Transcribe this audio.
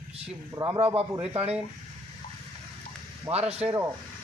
Ramrao Bapu रेताणी महाराष्ट्रेरो।